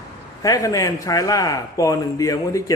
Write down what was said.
แพ้คะแนนชายล่าป.1 เดียวเมื่อวันที่